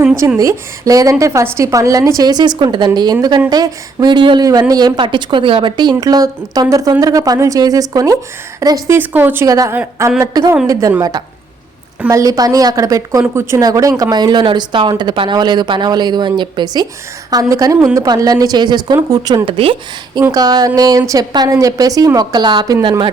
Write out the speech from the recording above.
ఉంచింది. లేదంటే ఫస్ట్ ఈ పనులన్నీ చేసేసుకుంటుందండి. ఎందుకంటే వీడియోలు ఇవన్నీ ఏం పట్టించుకోదు కాబట్టి ఇంట్లో తొందర తొందరగా పనులు చేసేసుకొని రెస్ట్ తీసుకోవచ్చు కదా అన్నట్టుగా ఉండిద్ది అనమాట. మళ్ళీ పని అక్కడ పెట్టుకొని కూర్చున్నా కూడా ఇంకా మైండ్లో నడుస్తూ ఉంటుంది, పని అవ్వలేదు పని అవ్వలేదు అని చెప్పేసి. అందుకని ముందు పనులన్నీ చేసేసుకొని కూర్చుంటుంది. ఇంకా నేను చెప్పానని చెప్పేసి ఈ మొక్కలు ఆపిందనమాట.